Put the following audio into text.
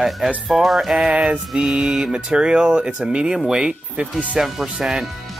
As far as the material, it's a medium weight, 57%